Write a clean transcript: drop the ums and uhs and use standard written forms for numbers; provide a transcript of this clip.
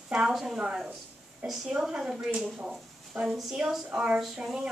Thousand miles. A seal has a breathing hole. When seals are swimming